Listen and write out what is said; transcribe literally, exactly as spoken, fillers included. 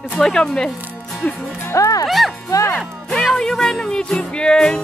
It's like a mist. Ah, ah. Hey all you random YouTube viewers!